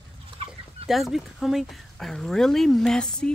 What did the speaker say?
That's becoming a really messy.